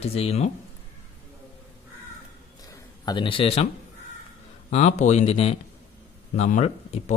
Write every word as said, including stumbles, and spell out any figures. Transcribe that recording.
ചെയ്യുന്നു. അതിനുശേഷം ആ പോയിന്റിനെ നമ്മൾ ഇപ്പോൾ.